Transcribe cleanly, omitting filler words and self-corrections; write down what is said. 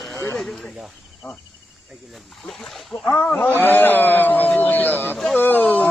Alhamdulillah.